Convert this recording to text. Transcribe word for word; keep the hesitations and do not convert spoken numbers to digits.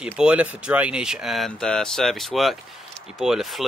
Your boiler for drainage and uh, service work, your boiler flue.